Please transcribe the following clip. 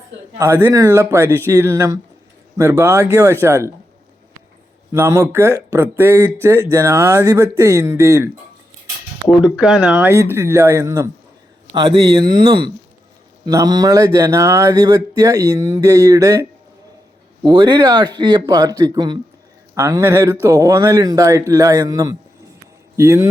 അതിനുള്ള പരിശീലനം നിർഭാഗ്യവശാൽ നമുക്ക് പ്രത്യേകിച്ച് ജനാധിപത്യ ഇന്ത്യയിൽ കൊടുക്കാനായിട്ടില്ല എന്നും അത് ഇന്നും നമ്മളെ ജനാധിപത്യ ഇന്ത്യയുടെ ഒരു രാഷ്ട്രീയ പാർട്ടിക്കും അങ്ങനെ ഒരു തോന്നലുണ്ടായിട്ടില്ല എന്നും ഇന്ന്.